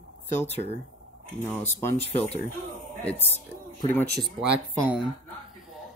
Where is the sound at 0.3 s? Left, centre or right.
Left.